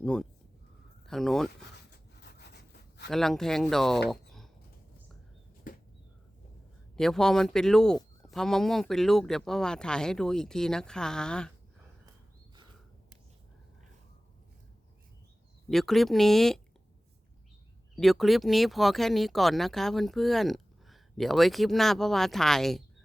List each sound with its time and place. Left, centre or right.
0.0 s speech: centre
3.1 s speech: centre
4.1 s a sound: centre
5.7 s a sound: left
6.9 s speech: centre
15.7 s speech: centre
17.9 s speech: centre